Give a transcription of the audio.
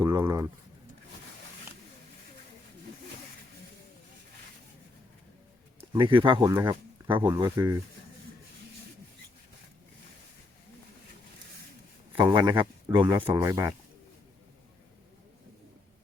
ถุงรองนอน นี่คือผ้าห่มนะครับผ้าห่มก็คือ2 วันนะครับ รวมแล้ว200 บาท